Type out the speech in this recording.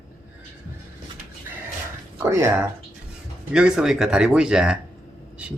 꼬리야. 여기서 보니까 다리 보이지?